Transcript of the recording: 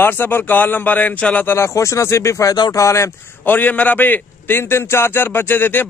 WhatsApp और call number है, इंशाअल्लाह ताला खुश नसीब भी फायदा उठा लें। और ये मेरा भी 3-3 4-4 बच्चे देते हैं।